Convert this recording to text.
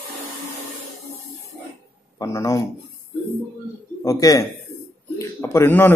பண்ணணும். ஓகே, அப்புறம் இன்னொன்று.